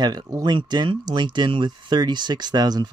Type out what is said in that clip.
Have LinkedIn with 36,000